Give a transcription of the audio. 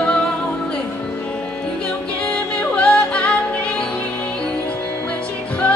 Lonely. You can give me what I need when she comes.